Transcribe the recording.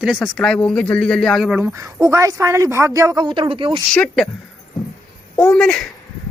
जितने सब्सक्राइब होंगे जल्दी जल्दी आगे बढ़ूंगा। ओ गाइस फाइनली भाग गया वो कबूतर उड़ के। ओ शिट, ओ मैंने।